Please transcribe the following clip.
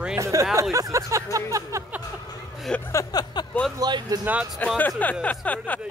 Random alleys, it's crazy. Bud Light did not sponsor this. Where did they